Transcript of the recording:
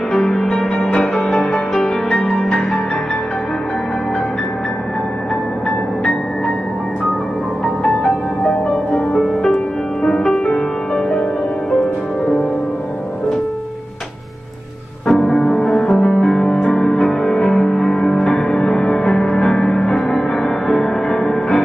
(no speech)